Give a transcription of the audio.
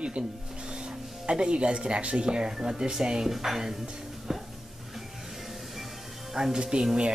I bet you guys can actually hear what they're saying, and I'm just being weird.